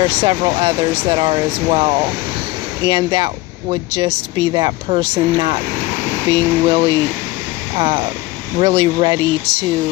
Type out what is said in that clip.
Are several others that are as well. And that would just be that person not being really, really ready to.